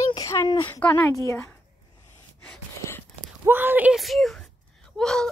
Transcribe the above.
I think I got an idea. Well,